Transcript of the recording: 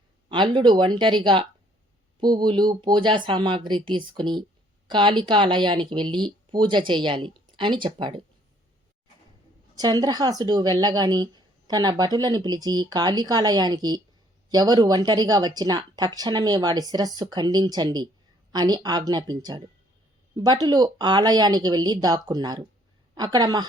అల్లుడు ఒంటరిగా పువ్వులు, పూజా సామాగ్రి తీసుకుని కాళికాలయానికి వెళ్ళి పూజ చేయాలి అని చెప్పాడు. చంద్రహాసుడు వెళ్ళగానే తన భటులను పిలిచి కాళికాలయానికి ఎవరు ఒంటరిగా వచ్చినా తక్షణమే వాడి శిరస్సు ఖండించండి అని ఆజ్ఞాపించాడు. భటులు ఆలయానికి వెళ్ళి దాక్కున్నారు. అక్కడ.